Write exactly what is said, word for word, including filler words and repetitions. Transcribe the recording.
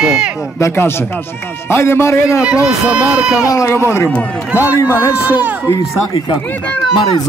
Da kaže. Ajde Mare, jedan aplauz za Marka, malo da ga bodrimo. Da li ima nešto i šta i kako? Mare, izvoli.